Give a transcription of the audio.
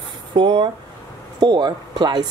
4-ply